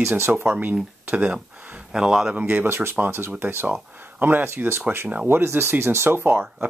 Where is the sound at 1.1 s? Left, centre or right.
Right.